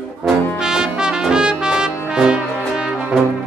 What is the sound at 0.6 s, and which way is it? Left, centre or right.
Brass instrument, centre.